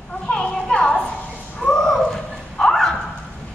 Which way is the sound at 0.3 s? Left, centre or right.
Centre.